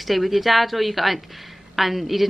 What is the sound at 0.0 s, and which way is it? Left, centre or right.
A woman's voice, centre.